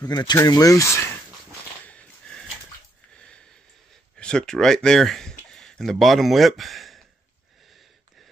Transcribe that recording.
We're gonna turn him loose. It's hooked right there in the bottom lip.